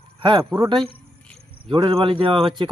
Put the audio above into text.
হ্যাঁ, পুরোটাই জোড়ের বালি দেওয়া হচ্ছে।